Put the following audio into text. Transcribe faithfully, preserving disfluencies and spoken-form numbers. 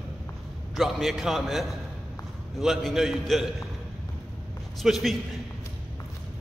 Drop me a comment and let me know you did it. Switch feet.